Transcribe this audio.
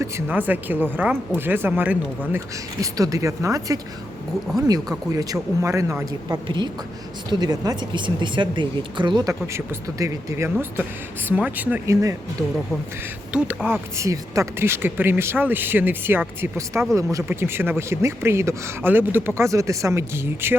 Ціна за кілограм уже замаринованих. І 119 гомілка куряча у маринаді папрік 119,89. Крило так взагалі по 109,90. Смачно і недорого. Тут акції так трішки перемішали, ще не всі акції поставили, може, потім ще на вихідних приїду, але буду показувати саме діючі.